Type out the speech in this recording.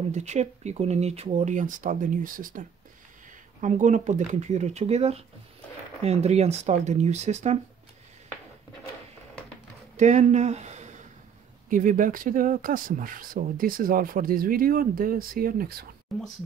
The chip, you're gonna need to reinstall the new system. I'm gonna put the computer together and reinstall the new system, then give it back to the customer. So this is all for this video, and see you next one. Almost.